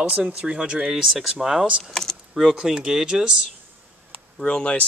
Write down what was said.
1,386 miles, real clean gauges, real nice.